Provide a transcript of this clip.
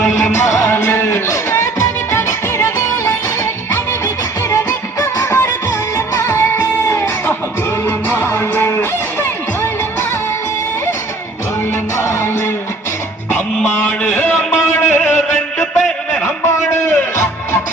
தவி தவிக்கிற வேளையில் தடை விதிக்கிற வெட்கம் ஒரு கோலுமாலு. பெண் கோலுமாலு. அம்மாளு அம்மாளு ரெண்டு பேருமே நம்மாளு.